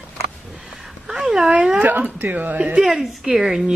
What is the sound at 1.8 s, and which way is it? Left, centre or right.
Speech, right.